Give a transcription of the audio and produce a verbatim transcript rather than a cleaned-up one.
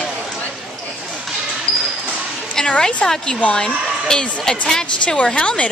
And her ice hockey one is attached to her helmet.